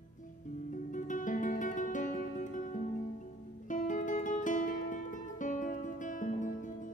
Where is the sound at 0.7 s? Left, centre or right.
Left.